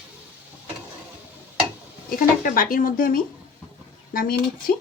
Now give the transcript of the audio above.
এখানে একটা বাটির মধ্যে আমি নামিয়ে নিচ্ছি।